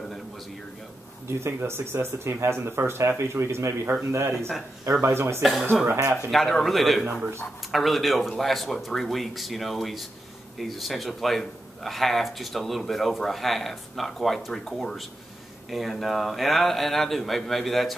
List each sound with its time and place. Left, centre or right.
1.2 s speech: right
5.4 s speech: centre